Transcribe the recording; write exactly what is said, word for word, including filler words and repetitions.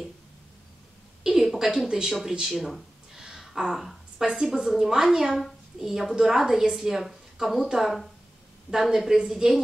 Или по каким-то еще причинам. А, спасибо за внимание, и я буду рада, если кому-то данное произведение.